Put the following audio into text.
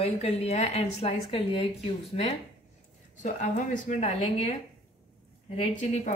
Boil कर लिया है एंड स्लाइस कर लिया है क्यूब्स में। सो अब हम इसमें डालेंगे रेड चिली।